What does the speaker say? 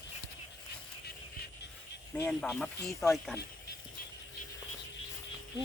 แม่นบ่มาพี่ซอยกัน